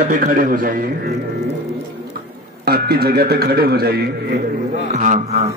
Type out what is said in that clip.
पे खड़े हो जाइए, आपकी जगह पे खड़े हो जाइए। हाँ।